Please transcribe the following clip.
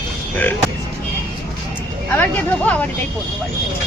আবার গিয়ে ধোবো, আবার এটাই পরবো বাড়িতে।